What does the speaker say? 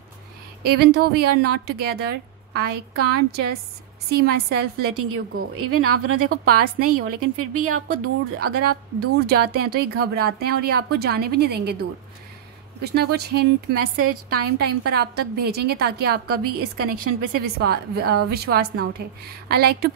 Even though we are not together, I can't just see myself letting you go. Even आप दोनों देखो पास नहीं हो, लेकिन फिर भी आपको दूर, अगर आप दूर जाते हैं तो ये घबराते हैं और ये आपको जाने भी नहीं देंगे दूर। कुछ ना कुछ hint, message time time पर आप तक भेजेंगे ताकि आपका भी इस कनेक्शन पे से विश्वास ना उठे। I like to